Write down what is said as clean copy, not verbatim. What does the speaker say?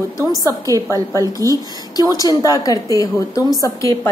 तुम सबके पल पल की क्यों चिंता करते हो, तुम सबके।